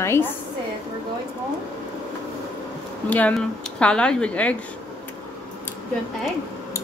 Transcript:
Nice. That's it. We're going home. And then salad with eggs. You want egg?